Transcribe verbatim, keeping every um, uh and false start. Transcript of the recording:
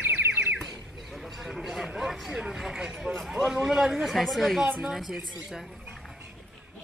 彩色椅子那些瓷砖。